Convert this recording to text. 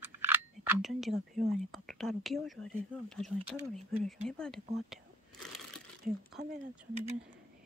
네, 건전지가 필요하니까 또 따로 끼워줘야 돼서 나중에 따로 리뷰를 좀 해봐야 될 것 같아요. 그리고 카메라 전에는.